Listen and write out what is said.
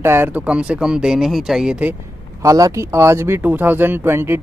Tyre तो कम से कम देने ही चाहिए थे। हालांकि आज भी 2022।